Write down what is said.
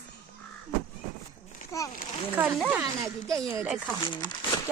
कौन? देखा।